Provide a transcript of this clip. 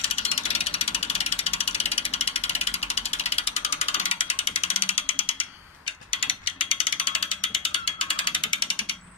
(no speech)